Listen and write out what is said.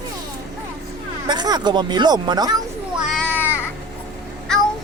แม่ค้าก็บ่มีร่มมาเนาะ เอาหัว เอา